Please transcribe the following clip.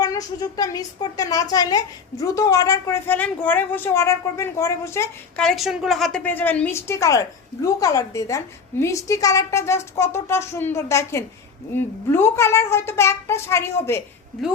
সুযোগটা মিস করতে না চাইলে দ্রুত অর্ডার করে ফেলেন। ঘরে বসে অর্ডার করবেন, ঘরে বসে কালেকশনগুলো হাতে পেয়ে যাবেন। মিষ্টি colour, blue colour দিয়ে দেন। মিষ্টি কালারটা জাস্ট কতটা সুন্দর দেখেন। ব্লু কালার হয়তো বা একটা শাড়ি হবে, ব্লু।